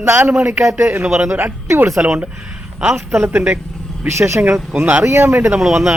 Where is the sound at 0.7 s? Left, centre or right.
Right.